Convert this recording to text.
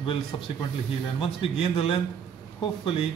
will subsequently heal. And once we gain the length, hopefully